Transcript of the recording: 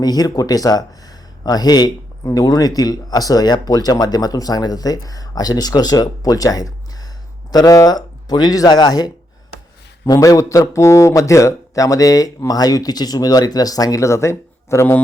मिहीर कोटेचा हे निवडून येतील असं या पोलच्या माध्यमातून सांगण्यात येते. असे निष्कर्ष पोलचे आहेत. तर पुढील जी जागा आहे मुंबई उत्तर मध्य, त्यामध्ये महायुतीचेच उमेदवार येतील असं सांगितलं जाते. तर.